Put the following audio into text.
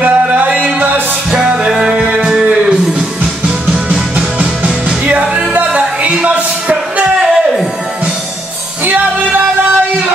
なら今しかね、やるなら今しかね、やるなら今。